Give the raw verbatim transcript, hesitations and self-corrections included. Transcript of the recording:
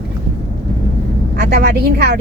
อ่ะแต่ว่าได้ยินข่าว